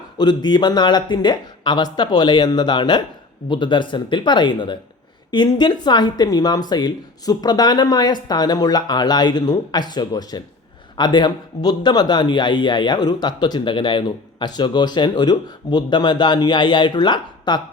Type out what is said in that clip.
ഒരു ദീപനാളത്തിന്റെ അവസ്ഥ പോലെ എന്നതാണ് ബുദ്ധദർശനത്തിൽ പറയുന്നത്. ഇന്ത്യൻ സാഹിത്യ മീമാംസയിൽ സുപ്രധാനമായ സ്ഥാനമുള്ള ആളായിരുന്നു അശ്വഘോഷൻ. അദ്ദേഹം ബുദ്ധമതാനുയായിയായ ഒരു തത്വചിന്തകനായിരുന്നു. അശ്വഘോഷൻ ഒരു ബുദ്ധമതാനുയായിയായിട്ടുള്ള